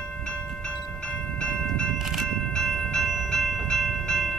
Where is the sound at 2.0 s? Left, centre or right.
Centre.